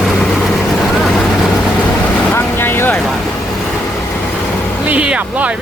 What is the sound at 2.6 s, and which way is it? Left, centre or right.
Vehicle, left.